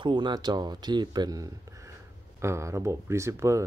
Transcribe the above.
ครู่หน้าจอที่เป็น ระบบ receiver.